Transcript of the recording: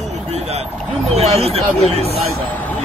You know why we use the police.